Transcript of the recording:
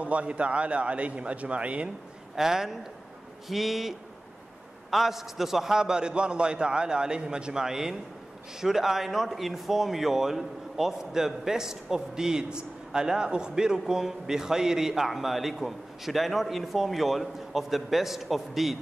Ta'ala alayhim ajma'in, and he asks the Sahaba Ridwanullahi ta'ala alayhim ajma'in, should I not inform you all of the best of deeds? Ala ukhbirukum bi khayri a'malikum. Should I not inform you all of the best of deeds?